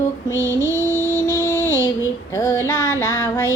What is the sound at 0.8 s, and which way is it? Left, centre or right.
Music, centre.